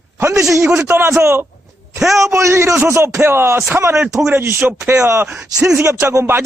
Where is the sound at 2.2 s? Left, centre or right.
Right.